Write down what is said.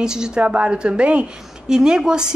De trabalho também e negociar.